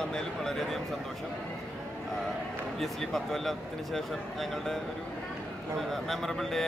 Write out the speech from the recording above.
വന്നതിലും വളരെയധികം സന്തോഷം. ഒബ്വിയസ്ലി 10 കൊല്ലത്തിന് ശേഷം ഞങ്ങളുടെ ഒരു മെമ്മറബിൾ ഡേ.